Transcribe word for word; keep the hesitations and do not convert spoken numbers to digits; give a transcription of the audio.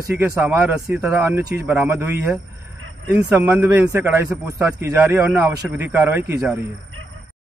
के सामान, रस्सी तथा अन्य चीज बरामद हुई है। इन संबंध में इनसे कड़ाई से पूछताछ की जा रही है और अन्य आवश्यक विधिक कार्रवाई की जा रही है।